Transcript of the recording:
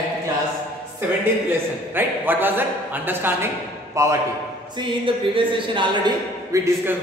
Class 17th lesson, right? What was that? Understanding poverty. See, in the previous session already we discussed.